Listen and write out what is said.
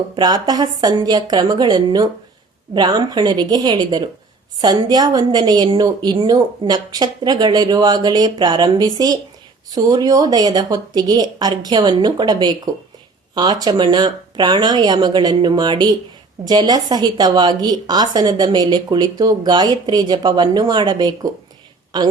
ಪ್ರಾತಃ ಸಂಧ್ಯಾ ಕ್ರಮಗಳನ್ನು ಬ್ರಾಹ್ಮಣರಿಗೆ ಹೇಳಿದರು. ಸಂಧ್ಯಾವಂದನೆಯನ್ನು ಇನ್ನೂ ನಕ್ಷತ್ರಗಳಿರುವಾಗಲೇ ಪ್ರಾರಂಭಿಸಿ ಸೂರ್ಯೋದಯದ ಹೊತ್ತಿಗೆ ಅರ್ಘ್ಯವನ್ನು ಕೊಡಬೇಕು. ಆಚಮನ ಪ್ರಾಣಾಯಾಮಗಳನ್ನು ಮಾಡಿ ಜಲಸಹಿತವಾಗಿ ಆಸನದ ಮೇಲೆ ಕುಳಿತು ಗಾಯತ್ರಿ ಜಪವನ್ನು ಮಾಡಬೇಕು.